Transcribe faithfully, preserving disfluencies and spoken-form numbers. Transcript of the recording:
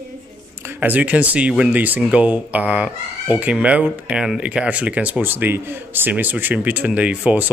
As you can see, when the single uh, working mode, and it can actually can support the seamless switching between the four.